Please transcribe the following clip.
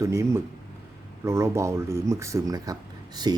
ตัวนี้หมึก โรลเลอร์บอลหรือหมึกซึมนะครับ สี